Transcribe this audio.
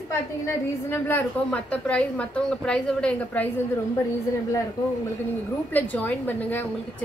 பார்த்தீங்கன்னா ரீசனபிளாக இருக்கும். மற்றவங்க ப்ரைஸை விட எங்கள் ப்ரைஸ் வந்து ரொம்ப ரீசனபிளாக இருக்கும். உங்களுக்கு நீங்கள் குரூப்பில் ஜாயின் பண்ணுங்கள். உங்களுக்கு.